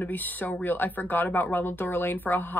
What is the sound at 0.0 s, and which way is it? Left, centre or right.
Speech, left.